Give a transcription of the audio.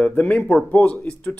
The main purpose is to